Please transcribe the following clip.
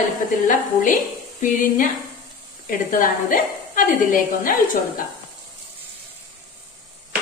വലുപ്പത്തിലുള്ള പുളി പിഴിഞ്ഞ എടുത്തതാണിത്. അത് ഇതിലേക്കൊന്ന് ഒഴിച്ചു കൊടുക്കാം.